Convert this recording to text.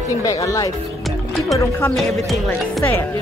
Thing back alive. People don't come in, everything like sad.